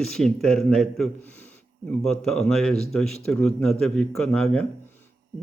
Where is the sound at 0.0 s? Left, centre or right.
Centre.